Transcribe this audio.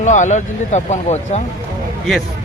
అల్లు అర్జున్ది తప్పు అనుకోవచ్చా? ఎస్.